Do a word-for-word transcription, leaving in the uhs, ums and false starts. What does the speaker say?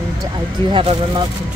I do have a remote control.